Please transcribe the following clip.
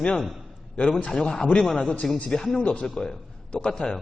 여러분 자녀가 아무리 많아도 지금 집에 한 명도 없을 거예요. 똑같아요.